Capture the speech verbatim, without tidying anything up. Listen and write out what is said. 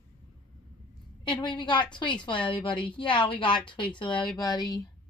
And we, we got treats for everybody. Yeah, we got treats for everybody.